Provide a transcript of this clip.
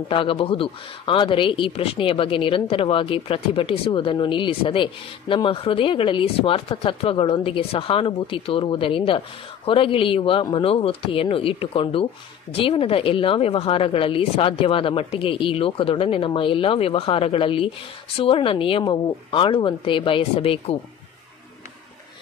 ಉಂಟಾಗಬಹುದು. ಆದರೆ ಈ ಪ್ರಶ್ನೆಯ ಬಗ್ಗೆ ನಿರಂತರವಾಗಿ ಪ್ರತಿಭಟಿಸುವುದನ್ನು ನಿಲ್ಲಿಸದೆ ನಮ್ಮ ಹೃದಯಗಳಲ್ಲಿ ಸ್ವಾರ್ಥ ತತ್ವಗಳೊಂದಿಗೆ ಸಹಾನುಭೂತಿ ತೋರುವುದರಿಂದ ಹೊರಗಿಳಿಯುವ ಮನೋವೃತ್ತಿಯನ್ನು ಇಟ್ಟುಕೊಂಡು ಜೀವನದ ಎಲ್ಲ ವ್ಯವಹಾರಗಳಲ್ಲಿ ಸಾಧ್ಯವಾದ ಮಟ್ಟಿಗೆ ಈ ಲೋಕದೊಡನೆ ನಮ್ಮ ಎಲ್ಲ ವ್ಯವಹಾರಗಳಲ್ಲಿ ಸುವರ್ಣ ನಿಯಮವು ಆಳುವಂತೆ ಬಯಸಬೇಕು.